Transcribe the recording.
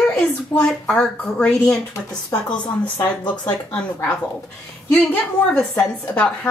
Here is what our gradient with the speckles on the side looks like unraveled. You can get more of a sense about how